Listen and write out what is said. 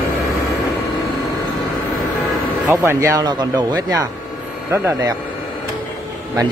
Ốc bàn giao là còn đủ hết nha, rất là đẹp. Bàn.